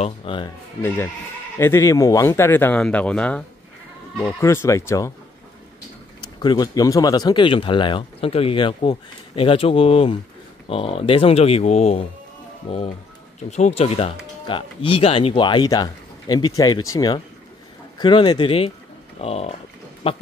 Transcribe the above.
예. 근데 이제 애들이 뭐 왕따를 당한다거나 뭐 그럴 수가 있죠. 그리고 염소마다 성격이 좀 달라요. 성격이 그래갖고 애가 조금 내성적이고 뭐 좀 소극적이다. 그러니까 E가 아니고 I다. MBTI로 치면 그런 애들이 막.